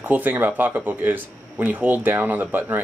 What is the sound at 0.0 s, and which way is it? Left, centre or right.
Speech, right.